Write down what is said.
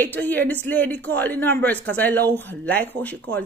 To hear this lady call the numbers, because I like how she called.